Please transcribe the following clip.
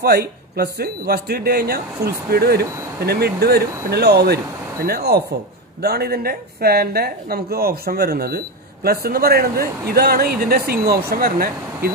ആയി. Plus first ഇട്ട് കഴിഞ്ഞാൽ ഫുൾ സ്പീഡ് വരും, പിന്നെ മിഡ് വരും, പിന്നെ ലോ വരും, പിന്നെ ഓഫ് ആവും. ഇതാണ് ഇതിന്റെ ഫാന്റെ നമുക്ക് ഓപ്ഷൻ വരുന്നത്. പ്ലസ് എന്ന് പറയുന്നത് ഇതാണ് ഇതിന്റെ സിംഗ് ഓപ്ഷൻ വരുന്നത്. ഇത്.